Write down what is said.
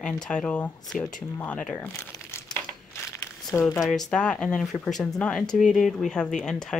End-tidal CO2 monitor. So there's that. And then if your person's not intubated, we have the end-tidal.